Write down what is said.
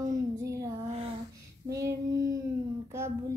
أنزل من قبل.